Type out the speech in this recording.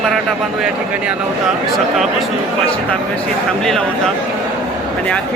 मराठा बांधव या ठिकाणी आला होता. सकाळपासून उपाशी तापाशी थांबलेला होता आणि अखेर.